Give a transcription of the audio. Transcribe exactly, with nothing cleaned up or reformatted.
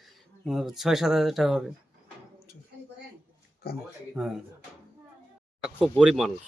উম, ছয় সাত হাজার টাকা হবে। কানের। হ্যাঁ। খুব গরিব মানুষ।